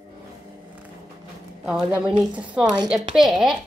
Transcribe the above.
Oh, and then we need to find a bit.